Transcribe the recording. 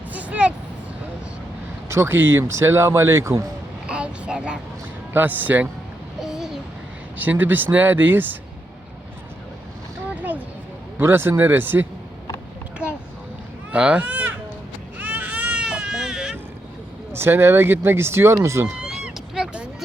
Siz nasılsınız? Çok iyiyim. Selam aleyküm. Aleykümselam. Nasılsın? İyiyim. Şimdi biz neredeyiz? Buradayım. Burası neresi? Kız. Ha? Sen eve gitmek istiyor musun? Gitmek.